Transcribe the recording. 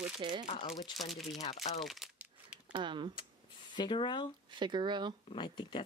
Kit. Uh-oh, which one do we have? Oh. Figaro? Figaro. I think that's